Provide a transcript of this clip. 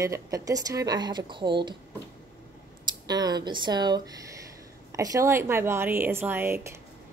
But this time I have a cold. So I feel like my body is like